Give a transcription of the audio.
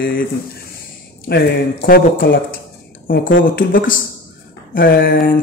Kobo Collect ama Kobo Toolbox.